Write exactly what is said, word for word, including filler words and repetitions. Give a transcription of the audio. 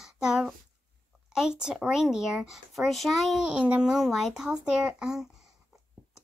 The eight reindeer, fur shining in the moonlight, tossed their.